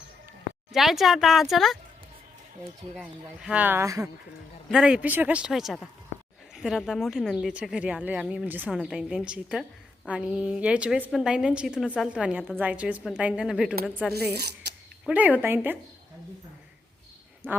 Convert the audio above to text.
जायचं आता, चला. हा, जरा ही पिशव्या कशा ठेवायच्या आता. तर आता मोठ्या नंदीच्या घरी आलोय आम्ही, म्हणजे सोनाताई त्यांची इथं. आणि यायच्या वेळेस पण ताई त्यांची इथूनच चालतो आणि आता जायच्या वेळेस पण ताई त्यांना भेटूनच चाललोय. कुठे आहे हो ताई त्या?